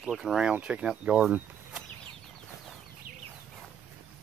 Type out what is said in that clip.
Looking around, checking out the garden.